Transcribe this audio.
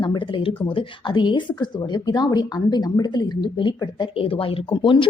நம்மிடத்துல இருக்கும்போது அது இயேசு கிறிஸ்துவுடைய பிதாவுடைய அன்பை நம்மிடத்தில் இருந்து வெளிப்படுத்த ஏதுவாய் இருக்கும். 1.